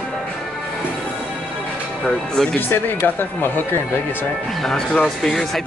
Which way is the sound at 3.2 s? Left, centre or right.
Left.